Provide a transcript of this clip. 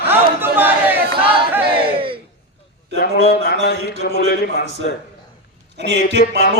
त्यामुळं नाना ही कमवलेली माणसं आहे आणि एक एक माणूस.